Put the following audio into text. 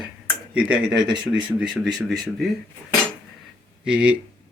Іде, іде, іде сюди, сюди, сюди, сюди, сюди. І.